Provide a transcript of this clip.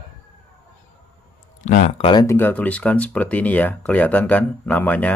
Nah, kalian tinggal tuliskan seperti ini ya. Kelihatan kan namanya?